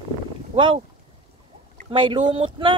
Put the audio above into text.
Wow! May lumot na.